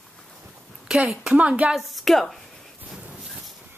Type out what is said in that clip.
Okay, come on guys, let's go.